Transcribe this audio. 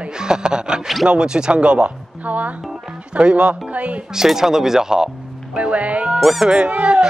那我们去唱歌吧。好啊。可以吗？可以。谁唱的比较好？维维。维维。